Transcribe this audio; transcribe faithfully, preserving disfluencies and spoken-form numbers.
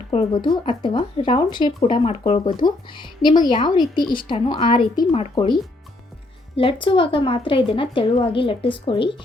ಮಾಡ್ಕೊಳ್ಬೋದು ಅಥವಾ round shape ಕೂಡ ಮಾಡ್ಕೊಳ್ಬೋದು. ನಿಮಗೆ ಯಾವ ರೀತಿ ಇಷ್ಟನೋ ಆ ರೀತಿ ಮಾಡ್ಕೊಳ್ಳಿ. ಲಟ್ಸುವಾಗ ಮಾತ್ರ ಇದನ್ನು ತೆಳುವಾಗಿ ಲಟ್ಟಿಸ್ಕೊಳ್ಳಿ.